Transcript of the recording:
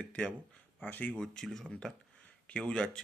দেখতে যাবো। পাশেই হচ্ছিল সন্তান, কেউ যাচ্ছিল।